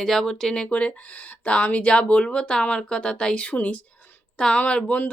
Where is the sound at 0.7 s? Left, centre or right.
Left.